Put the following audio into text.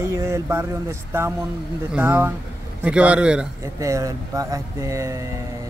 Del barrio donde estamos, donde estaban. ¿En qué barrio era?